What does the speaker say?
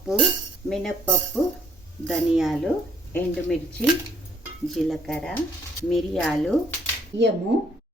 మినప్పప్పు, ధనియాలు, ఎండుమిర్చి, జీలకర్ర, మిరియాలు, బియ్యము.